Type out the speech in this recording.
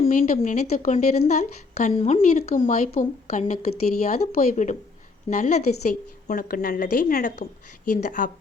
மீண்டும் நினைத்து கொண்டிருந்தால் கண் முன் இருக்கும் வாய்ப்பும் கண்ணுக்கு தெரியாது போய்விடும். நல்லதை செய், உனக்கு நல்லதே நடக்கும். இந்த.